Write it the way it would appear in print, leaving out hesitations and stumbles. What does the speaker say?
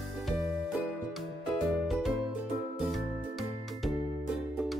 (no speech)